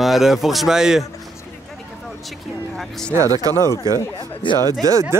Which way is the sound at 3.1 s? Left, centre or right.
Right.